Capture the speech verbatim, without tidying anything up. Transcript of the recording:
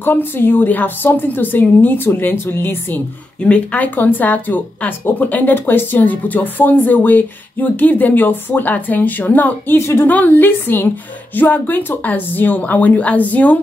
Come to you, they have something to say, you need to learn to listen. You make eye contact, you ask open-ended questions, you put your phones away, you give them your full attention. Now, if you do not listen, you are going to assume, and when you assume,